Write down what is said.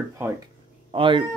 Pike. I